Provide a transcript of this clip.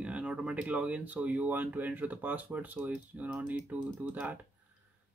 An automatic login, so you want to enter the password, so it's, you don't need to do that.